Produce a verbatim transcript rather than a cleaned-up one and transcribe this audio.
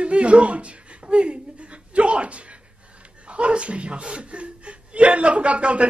George! George! Honestly, यार, ये लफंगात.